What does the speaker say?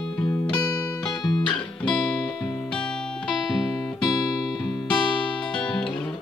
(no speech)